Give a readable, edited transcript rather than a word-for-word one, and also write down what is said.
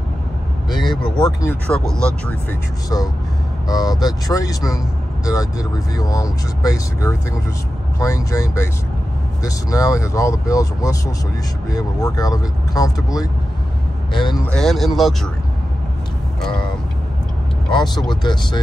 Being able to work in your truck with luxury features. So that Tradesman that I did a review on, which is basic, everything was just plain Jane basic. This Denali has all the bells and whistles, so you should be able to work out of it comfortably and in luxury. Also with that said,